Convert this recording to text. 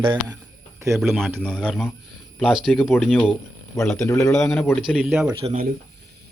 Cable മാറ്റുന്നത്. കാരണം plastic പൊടിഞ്ഞു പോകും. വെള്ളത്തിന്റെ ഉള്ളിലുള്ളത് അങ്ങനെ പൊടിച്ചലില്ല. പക്ഷേ എന്നാലും.